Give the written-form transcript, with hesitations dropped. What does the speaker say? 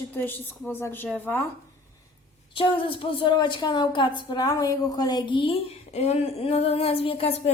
Tutaj wszystko zagrzewa. Chciałem zasponsorować kanał Kacpra, mojego kolegi. On na nazwie Kacper.